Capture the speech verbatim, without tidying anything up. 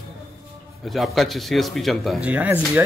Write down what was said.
अच्छा, आपका C S P चलता है? जी हाँ, S B I.